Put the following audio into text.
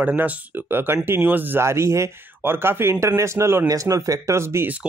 बढ़ना कंटिन्यूअस जारी है और काफ़ी इंटरनेशनल और नेशनल फैक्टर्स भी इसको।